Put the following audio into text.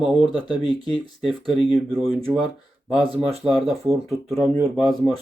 Ama orada tabii ki Steph Curry gibi bir oyuncu var. Bazı maçlarda form tutturamıyor. Bazı maçlarda